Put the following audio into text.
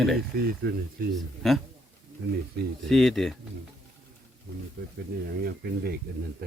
สี่ ตัวนี้สี่ ฮะ ตัวนี้สี่ สี่ติ มันไปเป็นอย่างยังเป็นเลขอันนั้นไป